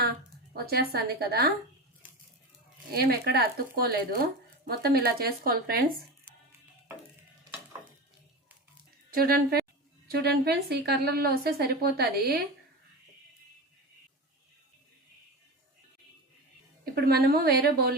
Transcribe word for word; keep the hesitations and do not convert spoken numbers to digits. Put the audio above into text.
వచ్చేస్తుంది కదా, ఏం ఎక్కడ అతుక్కోలేదు. మొత్తం ఇలా చేసుకోవాలి ఫ్రెండ్స్. చూడండి ఫ్రెండ్స్ చూడండి ఫ్రెండ్స్ ఈ కలర్లో వస్తే సరిపోతుంది. ఇప్పుడు మనము వేరే బౌల్.